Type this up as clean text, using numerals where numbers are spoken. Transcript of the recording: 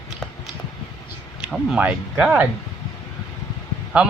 Oh my God. How